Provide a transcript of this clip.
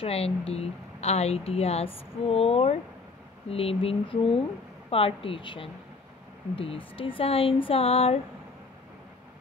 Trendy ideas for living room partition. These designs are.